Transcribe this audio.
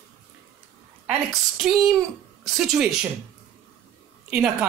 An extreme situation in a